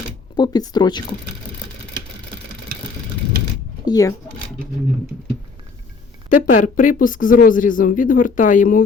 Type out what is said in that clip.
по підстрочку. Є. Тепер припуск з розрізом відгортаємо.